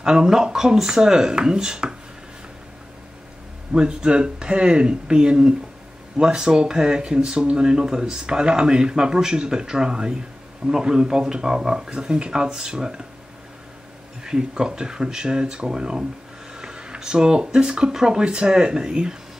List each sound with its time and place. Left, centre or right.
0.0 s speech: centre
3.7 s speech: right
14.2 s speech: centre